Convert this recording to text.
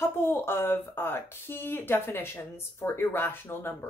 Couple of key definitions for irrational numbers.